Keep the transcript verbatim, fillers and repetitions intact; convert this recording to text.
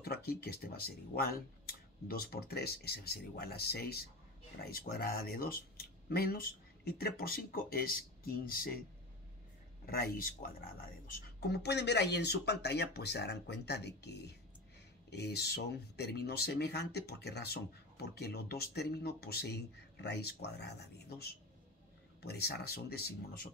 Aquí que este va a ser igual, dos por tres, ese va a ser igual a seis, raíz cuadrada de dos, menos, y tres por cinco es quince, raíz cuadrada de dos. Como pueden ver ahí en su pantalla, pues se darán cuenta de que eh, son términos semejantes. ¿Por qué razón? Porque los dos términos poseen raíz cuadrada de dos. Por esa razón decimos nosotros.